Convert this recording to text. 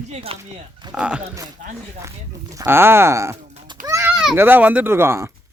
இங்கே தான் வந்துட்டுருக்கோம்.